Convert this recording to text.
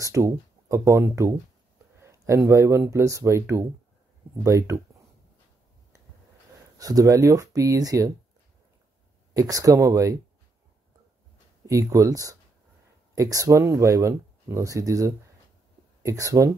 X2 upon 2 and y1 plus y2 by 2. So the value of P is here, x comma y equals x1 y1. Now see, these are x1.